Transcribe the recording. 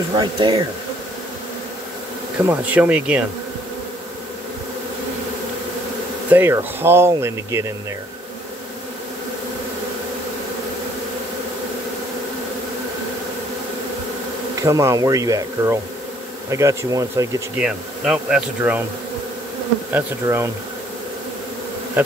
Right there. Come on, show me again. They are hauling to get in there. Come on, where are you at, girl? I got you once, I get you again. Nope, that's a drone. That's a drone.